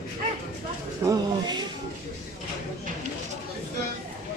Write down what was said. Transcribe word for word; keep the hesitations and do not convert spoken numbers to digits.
Ay.